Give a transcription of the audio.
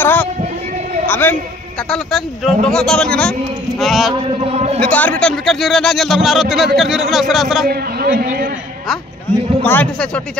ᱟᱵᱮᱱ ᱠᱟᱴᱟ ᱞᱟᱛᱟᱨ ᱰᱚᱵᱚᱜ ᱛᱟᱵᱮᱱ ᱠᱟᱱᱟ। और नितो are ᱢᱤᱫᱴᱮᱱ ᱩᱭᱠᱮᱴ ᱧᱩᱨ ᱮᱱᱟ, ᱧᱮᱞ ᱛᱟᱵᱚᱱ ᱟᱨᱚ ᱛᱤᱱᱟᱹᱜ ᱩᱭᱠᱮᱴ ᱧᱩᱨᱩᱜ ᱠᱟᱱᱟ ᱩᱥᱟᱹᱨᱟ ᱩᱥᱟᱹᱨᱟ। हाँ 5 से 6।